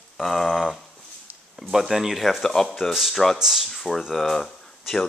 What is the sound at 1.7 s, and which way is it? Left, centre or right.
Speech, centre.